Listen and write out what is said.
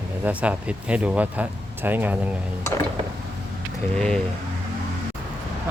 เดี๋ยวจะสาธิตให้ดูว่าใช้งานยังไง โอเค